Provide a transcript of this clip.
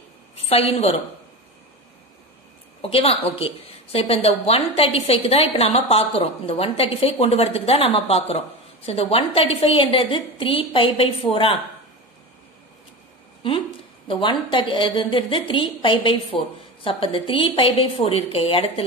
ஃபைவ்னு வரும். ஓகேவா? ஓகே. ஸோ இப்போ இந்த 135க்கு தான் இப்போ நம்ம பார்க்குறோம். இந்த 135 கொண்டு வரதுக்கு தான் நம்ம பார்க்குறோம். ஸோ இந்த 135 என்றது 3 பை பை 4ஆ? இந்த 130 இது வந்து 3 pi by 4. So அப்போ இந்த 3 பை பை 4 இருக்க இடத்துல.